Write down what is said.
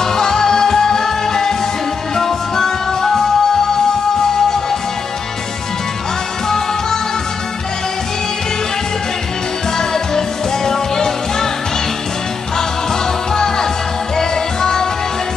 알아낼 순 없나요? 한 번만 내 이름을 불러주세요. 한 번만 내 마음을.